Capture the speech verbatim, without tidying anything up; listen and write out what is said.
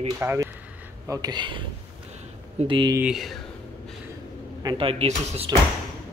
We have it. Okay, the anti-geyser system.